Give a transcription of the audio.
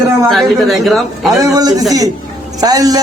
4 litre 1 গ্রাম। আমি বলে দিচ্ছি 4।